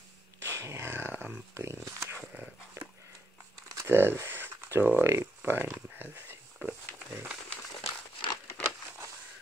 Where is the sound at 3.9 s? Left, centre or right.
Right.